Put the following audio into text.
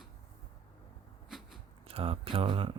자, 별.